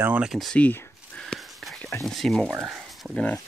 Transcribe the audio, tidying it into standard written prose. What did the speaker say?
Down, I can see more. We're gonna